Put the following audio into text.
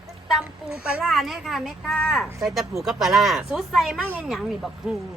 ตำปูปลาร้าเนี่ยค่ะแม่ค่ะ ใส่ตะปูกับปลาร้า สูใส่มาเห็นหยังนี่บักฮู